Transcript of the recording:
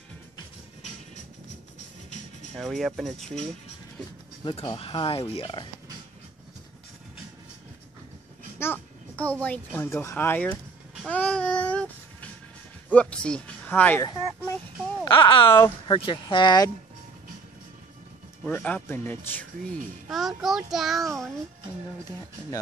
Are we up in a tree? Look how high we are. No, go away. Want to go higher? Whoopsie, higher. Hurt my head. Uh-oh, hurt your head. We're up in a tree. I'll go down. And go down. No.